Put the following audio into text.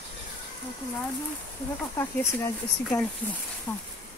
Do outro lado, eu vou cortar aqui esse galho aqui, ó.